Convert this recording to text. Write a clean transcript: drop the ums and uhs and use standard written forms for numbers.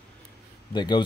that goes